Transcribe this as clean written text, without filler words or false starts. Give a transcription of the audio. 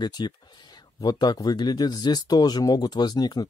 Логотип. Вот так выглядит. Здесь тоже могут возникнуть.